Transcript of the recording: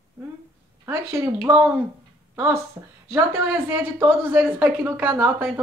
Ai, que cheirinho bom! Nossa, já tem uma resenha de todos eles aqui no canal, tá? Então